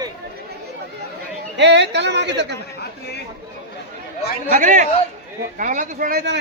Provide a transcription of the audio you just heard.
ए, त्याला मागे सरका. बघ रे, गावला तर सोडायचा नाही.